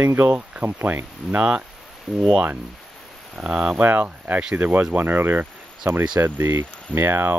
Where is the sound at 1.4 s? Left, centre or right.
Right.